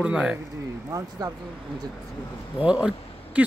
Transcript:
है। और किस।